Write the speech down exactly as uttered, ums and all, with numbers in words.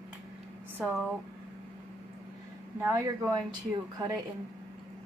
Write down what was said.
So now you're going to cut it in.